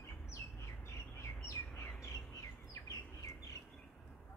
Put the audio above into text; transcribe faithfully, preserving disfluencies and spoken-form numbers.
(no speech)